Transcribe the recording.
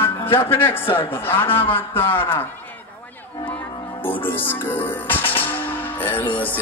Drop the next song, man. Hannah Montana. Buddha skirt.